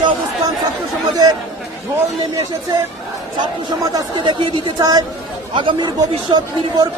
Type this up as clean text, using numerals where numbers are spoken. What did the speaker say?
অবস্থান ছাত্র সমাজের ঢল নেমে এসেছে। ছাত্র সমাজ আজকে দেখিয়ে দিতে চায় আগামীর ভবিষ্যৎ নির্ভর।